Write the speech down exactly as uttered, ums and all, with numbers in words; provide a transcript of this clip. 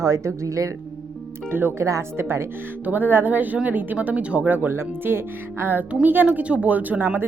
হয়তো গ্রিলের লোকেরা আসতে পারে। তোমাদের দাদাভাইয়ের সঙ্গে রীতিমতো আমি ঝগড়া করলাম যে তুমি কেন কিছু বলছো না, আমাদের।